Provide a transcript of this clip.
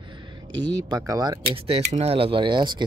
Y para acabar, esta es una de las variedades que